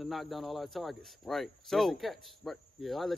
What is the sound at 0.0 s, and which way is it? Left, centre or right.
Speech, centre.